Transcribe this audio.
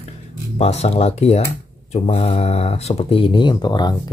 Pasang lagi ya, cuma seperti ini untuk rangkai.